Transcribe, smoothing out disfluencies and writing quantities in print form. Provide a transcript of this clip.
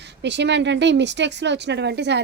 విషయం ఏంటంటే ఈ మిస్టేక్స్లో వచ్చినటువంటి శారీ.